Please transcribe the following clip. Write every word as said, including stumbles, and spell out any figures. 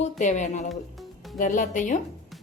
தேவையான அளவு. இது எல்லாத்தையும்.